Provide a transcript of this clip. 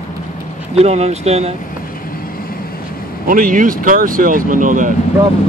You don't understand that? Only used car salesmen know that. Problem.